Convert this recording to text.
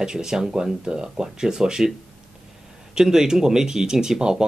取了相关的管制措施。针对中国媒体近期曝光。